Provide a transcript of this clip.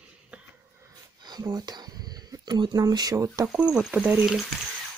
Вот. Вот нам еще вот такую вот подарили.